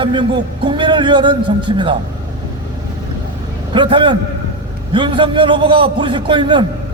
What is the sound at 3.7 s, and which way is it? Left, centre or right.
A man's voice, centre.